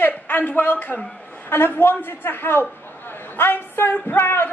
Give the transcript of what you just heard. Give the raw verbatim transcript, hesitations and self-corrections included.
And welcome, and have wanted to help. I'm so proud.